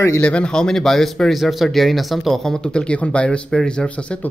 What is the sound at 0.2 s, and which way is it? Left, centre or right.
Speech, left.